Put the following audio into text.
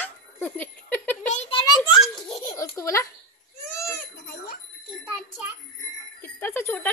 मेरी तरफ। उसको बोला कितना अच्छा, कितना सा छोटा।